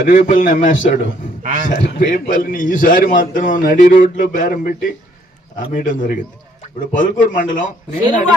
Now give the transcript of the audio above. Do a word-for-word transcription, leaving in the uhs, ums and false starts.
సర్వేపల్లిని అమ్మేస్తాడు. సర్వేపల్లిని ఈసారి మాత్రం నడి రోడ్లో బేరం పెట్టి అమ్మేయడం జరిగింది. ఇప్పుడు పొదలకూరు మండలం నేను.